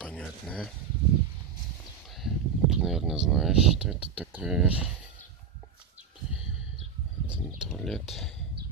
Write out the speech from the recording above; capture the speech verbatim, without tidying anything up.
Понятное. Ты, наверное, знаешь, что это такое. Это туалет.